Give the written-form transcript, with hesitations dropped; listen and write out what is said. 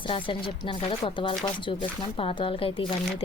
రాశానని చెప్తున్నాను కదా, కొత్త వాళ్ళ కోసం చూపిస్తున్నాను. పాత వాళ్ళకైతే ఇవన్నీ.